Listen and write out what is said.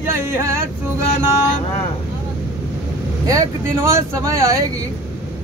यही है सुगना। एक दिन वह समय आएगी।